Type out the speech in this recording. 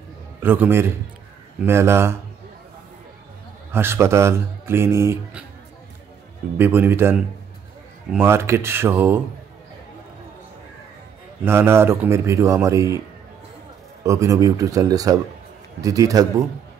রকমের মেলা, হাসপাতাল, ক্লিনিক, বিপণী বিতান, মার্কেট সহ নানা রকমের ভিডিও আমার এই অভিনব ইউটিউব চ্যানেলে সব দিতেই থাকবো।